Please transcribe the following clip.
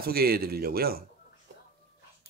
소개해 드리려고요.